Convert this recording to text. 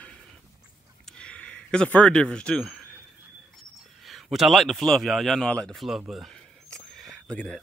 There's a fur difference too. Which I like the fluff, y'all. Y'all know I like the fluff, but look at that.